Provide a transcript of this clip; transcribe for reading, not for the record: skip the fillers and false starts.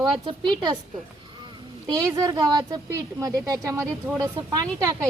गव्हाचं पीठ असतं, ते जर गव्हाचं पीठ मध्ये त्याच्यामध्ये थोडंसं पाणी टाकायचं.